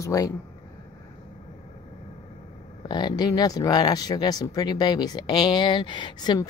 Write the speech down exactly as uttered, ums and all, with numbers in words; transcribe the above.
Waiting. I didn't do nothing right. I sure got some pretty babies and some.